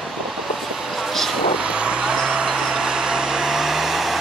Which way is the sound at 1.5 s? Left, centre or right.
Right.